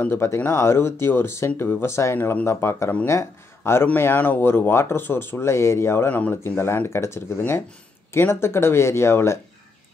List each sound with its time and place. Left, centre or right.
0.0 s speech: left